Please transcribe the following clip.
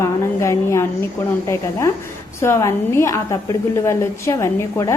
బాణం కానీ అన్నీ కూడా ఉంటాయి కదా. సో అవన్నీ ఆ తప్పిడి గుళ్ళు వల్ల వచ్చి అవన్నీ కూడా.